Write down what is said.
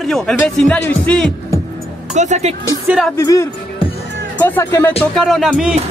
El vecindario y sí, cosas que quisieras vivir, cosas que me tocaron a mí.